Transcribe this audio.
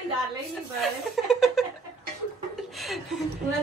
डाले ही नहीं।